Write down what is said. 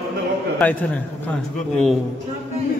Aytene. O.